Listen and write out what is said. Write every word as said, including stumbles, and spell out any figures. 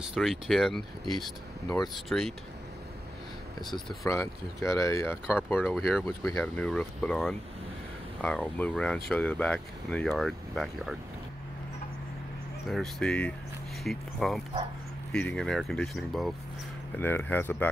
It's three ten East North Street. This is the front. You've got a, uh, carport over here, which we had a new roof put on. I'll move around and show you the back in the yard, backyard. There's the heat pump, heating and air conditioning both, and then it has a back.